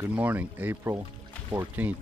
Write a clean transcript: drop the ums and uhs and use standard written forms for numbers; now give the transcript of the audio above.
Good morning, April 14th,